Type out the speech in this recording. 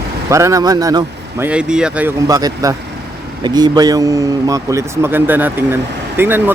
Para naman ano, may idea kayo kung bakit na nag-iiba yung mga kulay. Tapos maganda na tingnan. Tingnan mo.